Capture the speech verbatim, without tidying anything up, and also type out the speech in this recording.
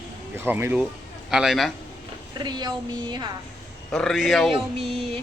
เดี๋ยวเขาไม่รู้อะไรนะ เรียวมีค่ะ เรียว มี